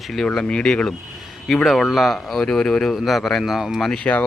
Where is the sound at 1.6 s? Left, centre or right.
Centre.